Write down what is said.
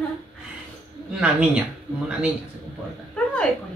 Una niña, como una niña se comporta. Pero no de.